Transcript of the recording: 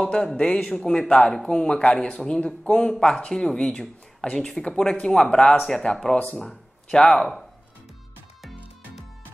Deixe um comentário com uma carinha sorrindo, compartilhe o vídeo. A gente fica por aqui, um abraço e até a próxima. Tchau!